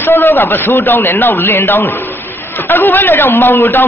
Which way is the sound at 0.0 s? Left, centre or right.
Left.